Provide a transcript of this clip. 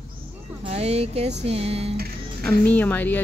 हाय, कैसे हैं? अम्मी हमारी।